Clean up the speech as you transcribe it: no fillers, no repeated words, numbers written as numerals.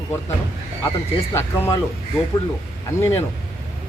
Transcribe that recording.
కోరుతున్నాను. అతను చేసిన అక్రమాలు, దోపిడులు అన్నీ నేను.